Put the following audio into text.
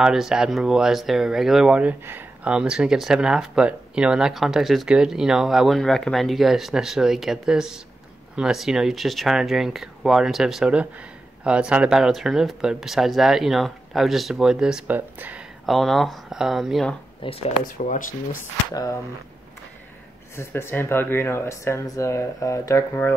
Not as admirable as their regular water. It's going to get a 7.5, but, you know, in that context, it's good. You know, I wouldn't recommend you guys necessarily get this unless, you know, you're just trying to drink water instead of soda. It's not a bad alternative, but besides that, you know, I would just avoid this. But all in all, you know, thanks guys for watching this. This is the San Pellegrino Essenza Dark Morel.